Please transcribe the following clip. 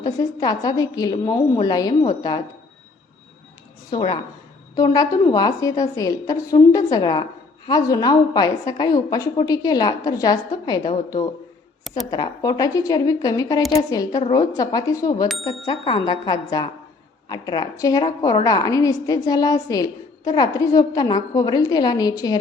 तसेच टाचा देखील मऊ मुलायम होतात. 16. तोंडातून वास येत असेल तर सुंठ चघळा. हा जुना उपाय सकाळी उपाशीपोटी केला तर जास्त फायदा होतो. 17. पोटाची चरबी कमी करायची असेल तर रोज चपातीसोबत कच्चा कांदा खात जा. 18. चेहरा कोरडा आणि निस्तेज झाला असेल तर रात्री झोपताना खोबरेल तेलाने चेहरा.